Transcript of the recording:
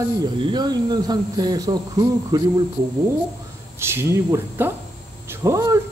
열려 있는 상태에서 그 그림을 보고 진입을 했다? 절대.